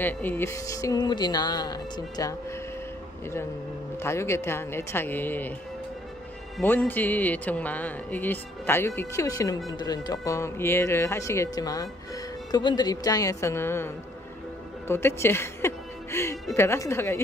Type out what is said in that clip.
이 식물이나 진짜 이런 다육에 대한 애착이 뭔지 정말 이게 다육이 키우시는 분들은 조금 이해를 하시겠지만 그분들 입장에서는 도대체 이 베란다가.